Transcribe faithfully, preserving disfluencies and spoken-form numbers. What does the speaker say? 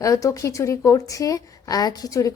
তো খিচুড়ি করছি, খিচুড়ি।